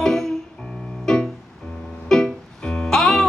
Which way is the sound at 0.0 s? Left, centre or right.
Centre.